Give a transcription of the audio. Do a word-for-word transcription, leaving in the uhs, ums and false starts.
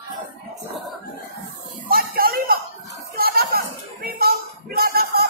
Empat lima, sila dasar, lima, sila dasar.